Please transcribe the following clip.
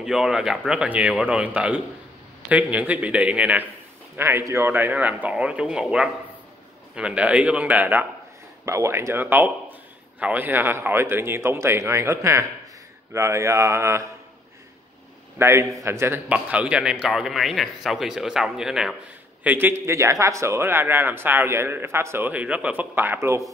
Vô là gặp rất là nhiều ở đồ điện tử, những thiết bị điện này nè, nó hay vô đây nó làm tổ, nó trú ngụ lắm. Mình để ý cái vấn đề đó, bảo quản cho nó tốt, khỏi tự nhiên tốn tiền oan ức ha. Rồi đây Thịnh sẽ bật thử cho anh em coi cái máy nè, sau khi sửa xong như thế nào. Thì cái giải pháp sửa ra làm sao? Giải pháp sửa thì rất là phức tạp luôn.